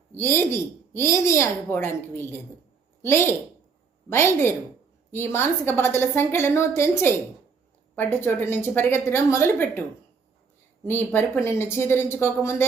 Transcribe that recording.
ఏది ఏది ఆగిపోవడానికి వీల్లేదు. లే, బయలుదేరు. ఈ మానసిక బాధల సంఖ్యలను తెంచేయి. పడ్డ చోటు నుంచి పరిగెత్తడం మొదలుపెట్టు. నీ పరుపు నిన్ను చీదరించుకోకముందే.